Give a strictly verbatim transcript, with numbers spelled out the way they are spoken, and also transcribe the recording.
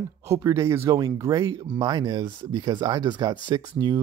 Hope your day is going great. Mine is, because I just got six new